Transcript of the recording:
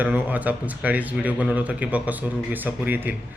मित्रांनो, आज आपण सकाळीच व्हिडिओ बनवला होता की बकासूर विसापूर येथील.